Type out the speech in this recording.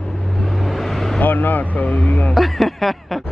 Oh no, cause we gonna.